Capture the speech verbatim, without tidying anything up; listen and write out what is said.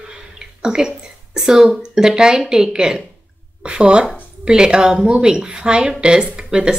Okay, so the time taken for play, uh, moving five discs with a